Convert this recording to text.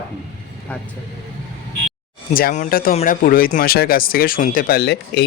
আচ্ছা, যেমনটা তোমরা পুরোহিত মশাইয়ের কাছ থেকে শুনতে পারলে, এই